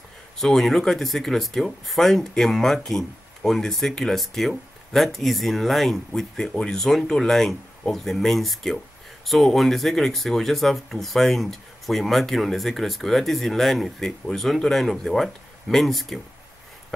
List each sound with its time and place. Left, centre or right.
0.4 s speech: centre